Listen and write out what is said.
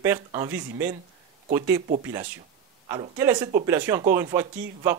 Pertes en vies humaines côté population. Alors, quelle est cette population, encore une fois, qui va